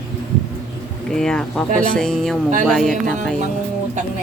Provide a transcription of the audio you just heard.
Kaya kung ako sa inyo, magbayad na kayo. Mangungutang na.